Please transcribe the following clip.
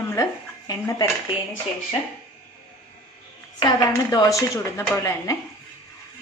നമ്മൾ എണ്ണ പുരട്ടിയതിന് ശേഷം സാധാരണ ദോശ ചുടുന്ന പോലെ തന്നെ.